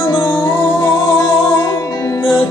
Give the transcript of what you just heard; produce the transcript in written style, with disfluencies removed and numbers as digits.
の中。